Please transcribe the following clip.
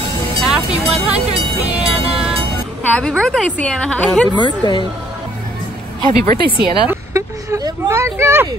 Happy 100, Sienna! Happy birthday, Sienna Hines. Happy birthday. Happy birthday, Sienna. Becca.